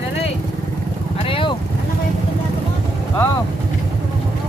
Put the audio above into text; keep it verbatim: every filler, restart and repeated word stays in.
Dali. Areo. Ano kayo? Oo.